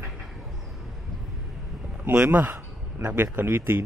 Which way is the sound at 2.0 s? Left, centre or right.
Right.